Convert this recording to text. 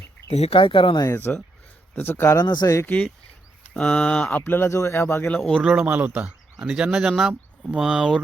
तर हे काय कारण आहे याचं? त्याचं कारण असं आहे की आपल्याला जो या बागेला ओव्हरलोड माल होता आणि ज्यांना ज्यांना.